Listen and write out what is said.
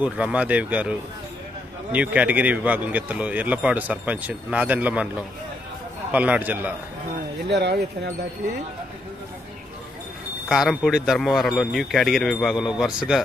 రమాదేవి గారు new category విభాగం గిత్తలు, ఇర్లపాడు సర్పంచ్, నాదెండ్ల మండలం, పల్నాడు జిల్లా. కారంపూడి ధర్మవరంలో న్యూ కేటగిరీ విభాగంలో వరుసగా